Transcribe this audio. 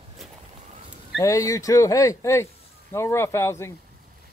Hey, you two. Hey, hey. No roughhousing.